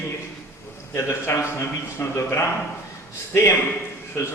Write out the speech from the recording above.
Для дочасного вічного добра, з тим, що.